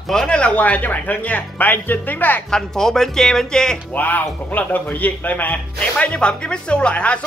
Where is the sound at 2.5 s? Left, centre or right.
Centre.